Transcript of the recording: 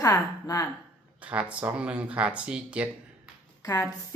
ค่ะนั่น ขาด21ขาด47 ขาด